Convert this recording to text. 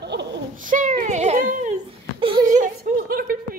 Sharon! Yes! It's so hard for